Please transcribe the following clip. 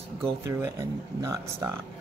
Go through it and not stop.